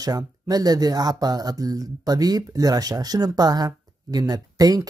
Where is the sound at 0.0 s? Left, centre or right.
Right.